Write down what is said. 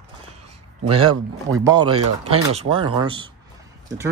We bought a paintless wiring harness. It